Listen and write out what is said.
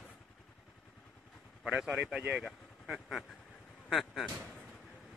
Por eso ahorita llega.